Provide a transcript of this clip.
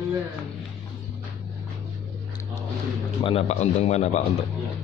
Mana Pak Untung, mana Pak Untung?